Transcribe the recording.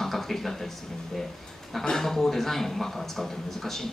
感覚的だったりするんで、なかなかこうデザインをうまく扱うと難しい。